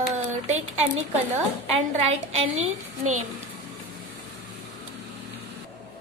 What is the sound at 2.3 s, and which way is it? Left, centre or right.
Speech, right.